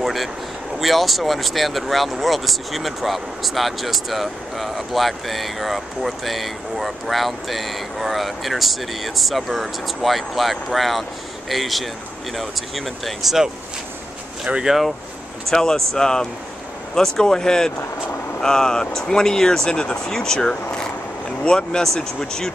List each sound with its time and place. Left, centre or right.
0.0 s a sound: centre
0.7 s speech: centre
14.4 s speech: centre
15.5 s speech: centre
21.5 s speech: centre